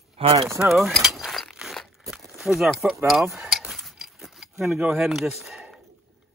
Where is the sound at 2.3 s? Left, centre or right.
Centre.